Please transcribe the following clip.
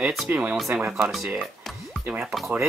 HP も4500あるし。でもやっぱこれ。